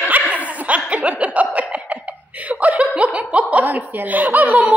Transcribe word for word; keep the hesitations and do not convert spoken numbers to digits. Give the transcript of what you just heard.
Oi.